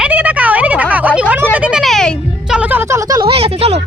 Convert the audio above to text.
এদিকে তাকাও, এদিকে তাকাও। ওর মধ্যে দিতে নেই। চলো চলো চলো চলো, হয়ে গেছে, চলো।